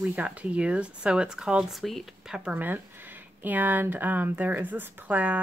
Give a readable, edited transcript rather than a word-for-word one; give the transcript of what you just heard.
We got to use. So it's called Sweet Peppermint, and there is this plaid.